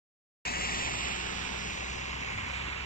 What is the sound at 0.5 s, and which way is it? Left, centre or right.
Vehicle, left.